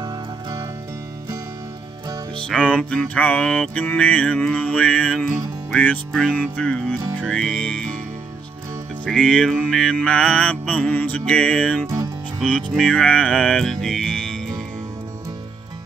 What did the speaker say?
There's something talking in the wind, whispering through the trees. The feeling in my bones again just puts me right at ease.